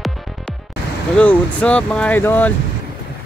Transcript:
Hello, what's up mga idol?